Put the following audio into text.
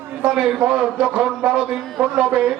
সন্তানের বয়স যখন 12 দিন পূর্ণ হবে।